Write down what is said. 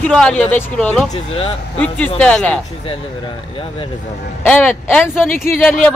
Kilo alıyor, 5 kiloluk. 300 lira. 300 TL. 250 lira. Ya veririz abi. Evet, en son 250'ye.